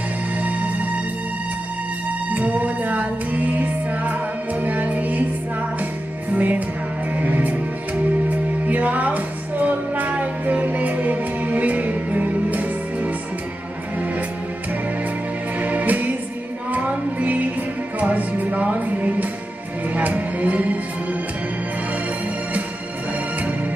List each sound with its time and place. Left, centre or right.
0.4 s music: right
2.3 s music: right
6.3 s music: right
15.6 s music: right